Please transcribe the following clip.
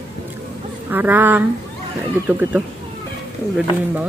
Arang, kayak gitu-gitu. Udah dingin banget.